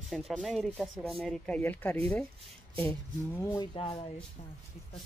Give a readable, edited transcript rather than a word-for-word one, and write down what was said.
Centroamérica, Sudamérica y el Caribe es muy dada esta.